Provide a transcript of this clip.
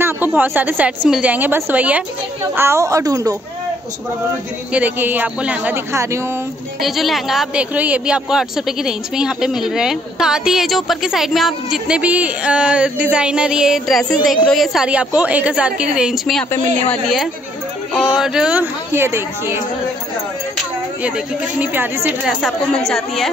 आपको बहुत सारे सेट्स मिल जाएंगे, बस वही है, आओ और ढूंढो। ये देखिए, ये आपको लहंगा दिखा रही हूँ। ये जो लहंगा आप देख रहे हो ये भी आपको 800 रुपये की रेंज में यहाँ पे मिल रहे हैं। साथ ही ये जो ऊपर की साइड में आप जितने भी डिज़ाइनर ये ड्रेसेस देख रहे हो ये सारी आपको 1000 की रेंज में यहाँ पे मिलने वाली है। और ये देखिए कितनी प्यारी सी ड्रेस आपको मिल जाती है।